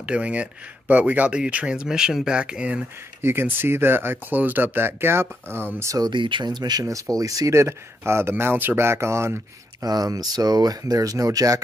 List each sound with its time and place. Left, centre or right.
0.0 s speech: right
3.2 s speech: right
6.6 s speech: right
7.5 s speech: right
9.8 s speech: right